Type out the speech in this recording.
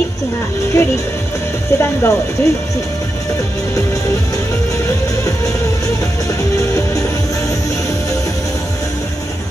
ピッチャー、クリ背番号11。